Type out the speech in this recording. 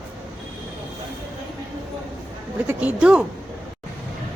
આપણે તો કીધું.